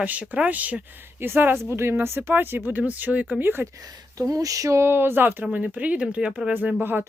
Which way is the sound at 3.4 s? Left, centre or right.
Right.